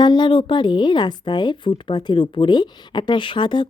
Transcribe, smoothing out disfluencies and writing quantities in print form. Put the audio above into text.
জানলার ওপারে রাস্তায় ফুটপাথের উপরে একটা সাদা।